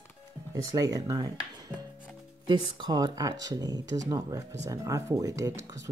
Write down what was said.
It's late at night. This card actually does not represent, I thought it did because